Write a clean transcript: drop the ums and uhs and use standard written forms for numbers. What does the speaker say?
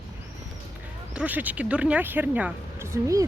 Трошечки дурня херня, розумієте?